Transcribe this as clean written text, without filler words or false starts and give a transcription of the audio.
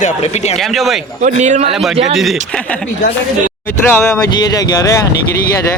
કેમ છો ભાઈ? અલે બંધ કરી દીધી. મિત્રો, હવે અમે જઈએ છીએ ઘરે, નીકળી ગયા છે.